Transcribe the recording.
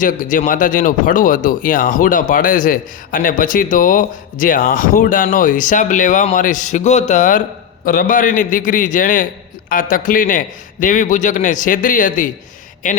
જે માતાજીનું ફળું હતું એ આહુડા પાડે છે. અને પછી તો જે આહુડાનો હિસાબ લેવા મારી સિગોતર રબારીની દીકરી જેણે આ તખલીને દેવી પૂજકને છેતરી હતી એને.